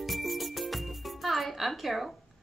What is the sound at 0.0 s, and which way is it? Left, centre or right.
Music, centre.